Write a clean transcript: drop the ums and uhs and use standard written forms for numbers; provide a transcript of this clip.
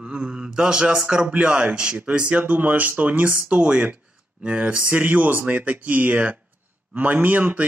даже оскорбляющие. То есть я думаю, что не стоит в серьезные такие моменты.